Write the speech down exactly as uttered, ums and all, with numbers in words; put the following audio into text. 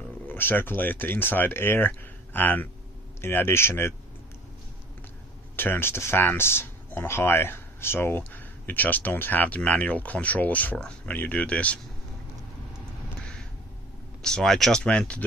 circulate the inside air, and in addition it turns the fans on high, so you just don't have the manual controls for when you do this. So I just went to the